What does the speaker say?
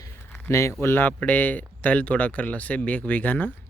ને ઓલા આપણે તલ તોડા કરેલા છે 2 વીઘાના.